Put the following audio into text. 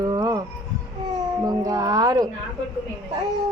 బంగారు.